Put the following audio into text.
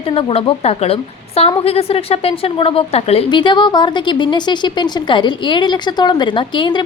ഗുണഭോക്താക്കളും സാമൂഹിക സുരക്ഷാ പെൻഷൻ ഗുണഭോക്താക്കളിൽ വിധവ, വാർദ്ധക്യ, ഭിന്നശേഷി പെൻഷൻകാരിൽ 7 ലക്ഷത്തോളം വരുന്ന കേന്ദ്ര